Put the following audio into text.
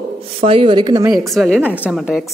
5 வரைக்கும் நம்ம X value நான் எக்ஸ்டெண்ட் பண்ணுறேன். எக்ஸ்.